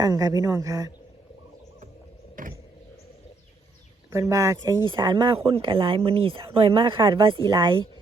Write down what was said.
ตั้งค่ะพี่น้องค่ะ เพิ่นว่าเสียงอีสานมาคนก็หลายมื้อนี้สาวน้อยมาคาดว่าสิหลาย